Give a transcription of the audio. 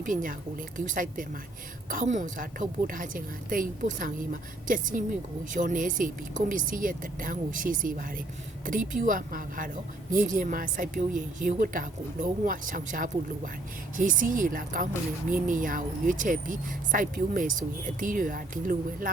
ပညာကိုလည်း ဂရုစိုက်သင့်ပါတယ်။ကောင်းမွန်စွာထုပ်ပိုးထားခြင်းကသယ်ယူပို့ဆောင်ရေးမှာပျက်စီးမှုကိုလျော့နည်းစေပြီးကုန်ပစ္စည်းရဲ့သက်တမ်းကိုရှည်စေပါတယ်။သတိပြုရမှာကတော့မြေပြင်မှာစိုက်ပျိုးရင်ရေဝပ်တာကိုလုံးဝရှောင်ရှားဖို့လိုပါတယ်။ရေစီးရေလာကောင်းမွန်တဲ့မြေနေရာကိုရွေးချယ်ပြီးစိုက်ပျိုးမယ်ဆိုရင်အသီးတွေကဒီလိုပဲလှ။